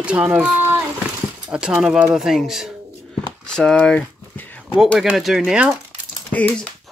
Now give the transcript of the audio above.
A ton of other things. So what we're going to do now is